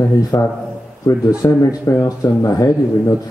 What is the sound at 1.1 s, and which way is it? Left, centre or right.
Speech, left.